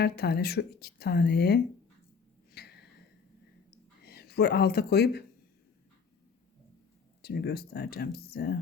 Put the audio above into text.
Her tane şu iki taneyi bu alta koyup şimdi göstereceğim size.